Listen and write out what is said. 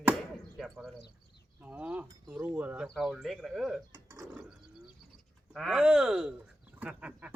เดี๋ยวเสียบเขาได้เลยนะ อ๋อตรงรูเหรอ เสียบเขาเล็กนะเออ เออ